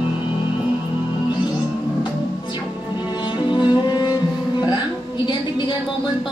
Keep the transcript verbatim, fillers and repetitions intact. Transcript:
Perang identik dengan momen.